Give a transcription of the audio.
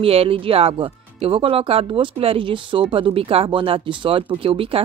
ml de água. Eu vou colocar 2 colheres de sopa do bicarbonato de sódio, porque o